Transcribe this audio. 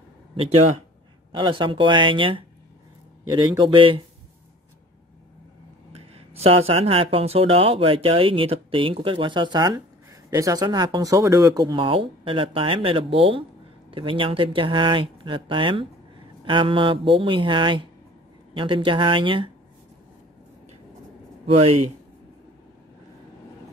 Được chưa? Đó là xong câu A nhé. Giờ đến câu B. So sánh hai phân số đó và cho ý nghĩa thực tiễn của kết quả so sánh. Để so sánh hai phân số và đưa về cùng mẫu, đây là 8, đây là 4, thì phải nhân thêm cho 2 là 8 âm 42 nhân thêm cho 2 nhé. Vì.